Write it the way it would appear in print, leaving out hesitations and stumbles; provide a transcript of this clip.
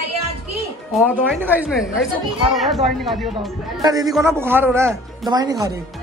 आज की। और दवाई नहीं खाई इसने, ऐसे बुखार हो रहा है, दवाई नहीं खा दी। बताओ दीदी को ना बुखार हो रहा है, दवाई नहीं खा रही।